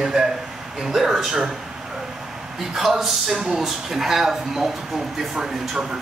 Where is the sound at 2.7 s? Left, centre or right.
Centre.